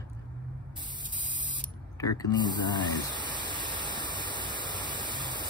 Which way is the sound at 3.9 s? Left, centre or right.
Centre.